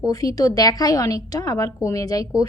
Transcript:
Coffee তো দেখায় অনেকটা, আবার কমে যায়।